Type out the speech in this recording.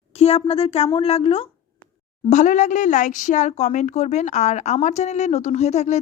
খেয়ে আপনাদের কেমন লাগলো? ভালো লাগলে like, share, comment করবেন। আর আমার চ্যানেলে নতুন হয়ে থাকলে